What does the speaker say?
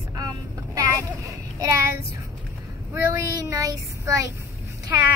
Book bag. It has really nice, like, cat.